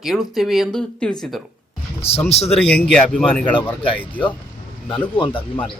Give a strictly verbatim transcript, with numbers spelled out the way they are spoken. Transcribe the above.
ಕೇಳುತ್ತೇವೆ ಎಂದು ತಿಳಿಸಿದರು. ಸಂಸದರಿಗೆ ಹೆಂಗೆ ಅಭಿಮಾನಿಗಳ ವರ್ಗ ಇದೆಯೋ, ನನಗೂ ಒಂದು ಅಭಿಮಾನಿಗಳ.